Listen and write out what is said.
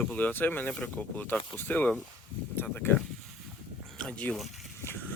Були, а цей ми не прикопали. Так, пустили, це таке діло.